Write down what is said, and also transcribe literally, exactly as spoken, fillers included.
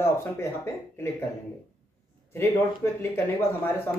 Option पे यहाँ पे क्लिक कर लेंगे। थ्री डॉट पे क्लिक करने के बाद हमारे सामने।